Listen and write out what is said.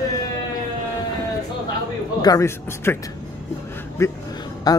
Garrish Street. And